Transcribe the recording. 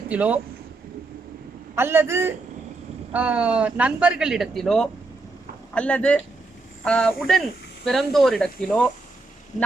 அல்லது நண்பர்களிடத்திலோ அல்லது உடன் பிறந்தோரிடத்திலோ.